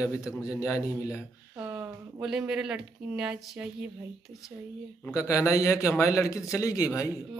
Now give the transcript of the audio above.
अभी तक मुझे न्याय नहीं मिला है। हाँ, बोले मेरे लड़की न्याय चाहिए भाई, तो चाहिए। उनका कहना ये है कि हमारी लड़की तो चली गई भाई।